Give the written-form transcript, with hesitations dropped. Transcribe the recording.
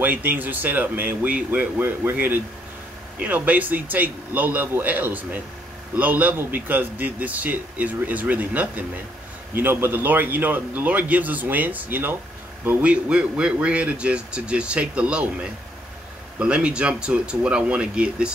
Way things are set up, man. We're here to, you know, basically take low level L's, man. Low level because this shit is really nothing, man. You know, but the Lord, you know, the Lord gives us wins, you know. But we're here to just take the low, man. But let me jump to what I want to get. This